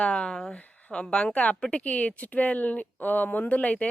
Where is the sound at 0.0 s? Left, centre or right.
Left.